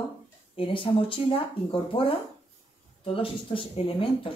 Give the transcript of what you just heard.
En esa mochila incorpora todos estos elementos.